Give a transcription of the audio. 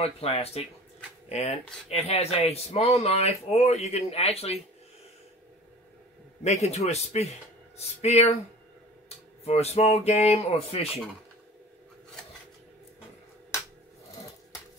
Plastic, and it has a small knife, or you can actually make into a spear for a small game or fishing.